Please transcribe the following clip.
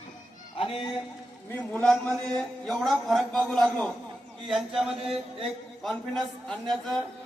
आणि मी मुलांमध्ये एवढा फरक बघू लागलो की यांच्यामध्ये एक कॉन्फिडन्स आणण्याचं.